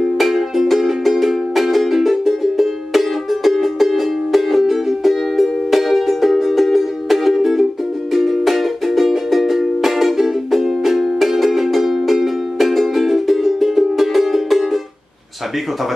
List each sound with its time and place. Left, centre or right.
0.0 s music: centre